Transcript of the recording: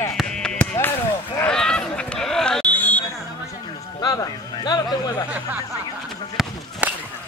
Nada, nada te muevas.